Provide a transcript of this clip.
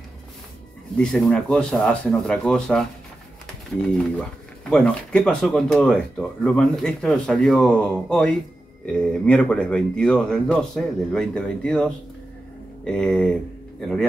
Dicen una cosa, hacen otra cosa y bueno, ¿qué pasó con todo esto? Esto salió hoy, miércoles 22 del 12 del 2022. En realidad.